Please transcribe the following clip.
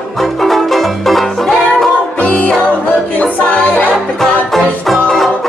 There won't be a hook inside at the Codfish Ball.